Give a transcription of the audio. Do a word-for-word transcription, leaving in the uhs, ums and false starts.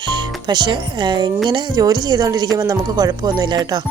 പക്ഷേ ഇങ്ങനെ ജോലി ചെയ്തുകൊണ്ടിരിക്കുമ്പോൾ നമുക്ക് കുഴപ്പമൊന്നുമില്ല കേട്ടോ.